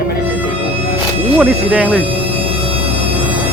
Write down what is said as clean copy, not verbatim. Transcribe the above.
โอ้อันนี้สีแดงเลย